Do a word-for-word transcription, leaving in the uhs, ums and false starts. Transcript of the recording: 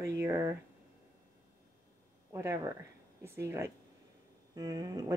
Your whatever. You see, like, mm, what.